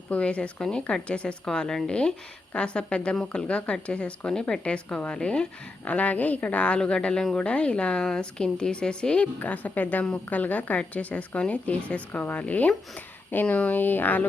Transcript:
ఉప్పు వేసేసుకొని కట్ చేసేసుకోవాలండి. కాస్త పెద్ద ముక్కలుగా కట్ చేసేసుకొని పెట్టేసుకోవాలి. అలాగే ఇక్కడ ఆలుగడ్డలను కూడా ఇలా స్కిన్ తీసేసి కాస్త పెద్ద ముక్కలుగా కట్ చేసేసుకొని తీసేసుకోవాలి. నేను ఈ ఆలు